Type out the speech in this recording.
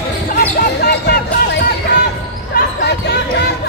Just play defense.